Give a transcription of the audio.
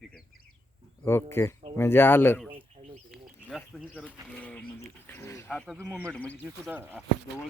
ठीक आहे. ओके, म्हणजे आलं. जास्त हे करत म्हणजे हाताचं मुवमेंट, म्हणजे हे सुद्धा असं जवळ.